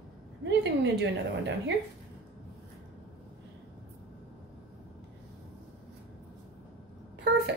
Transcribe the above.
And then I think I'm gonna do another one down here. Perfect.